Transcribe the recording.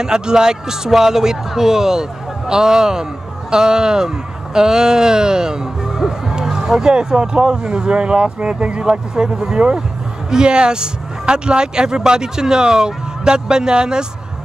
And I'd like to swallow it whole. Okay, so in closing, is there any last minute things you'd like to say to the viewers? Yes, I'd like everybody to know that bananas